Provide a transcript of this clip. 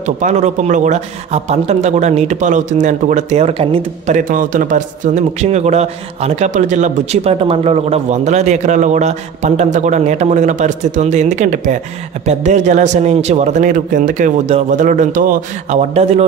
తుఫాను రూపంలో కూడా ఆ పంట అంతా కూడా నీటిపాలు అవుతుంది అంటూ కూడా తీవ్ర కన్నీటి పరితం అవుతున్న పరిస్థితి ఉంది. ముఖ్యంగా కూడా అనకాపల్లి జిల్లా బుచ్చయ్యపేట మండలంలో కూడా వందలాది ఎకరాల్లో కూడా పంట అంతా కూడా నీట మునిగిన పరిస్థితి ఉంది. ఎందుకంటే పెద్దేరు జలాశయం నుంచి వరద నీరు కిందకి వదలడంతో ఆ వడ్డాదిలో